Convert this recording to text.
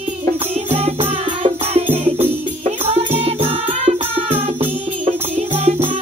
शिव शंकर की, भोले बाबा की शिव।